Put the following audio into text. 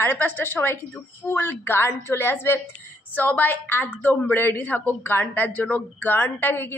5:30টার সময় কিন্তু ফুল গান চলে আসবে। সবাই একদম রেডি থাকো গানটার জন্য। গানটাকে।